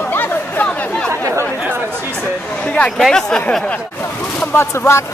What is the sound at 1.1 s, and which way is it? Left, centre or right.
Speech, right.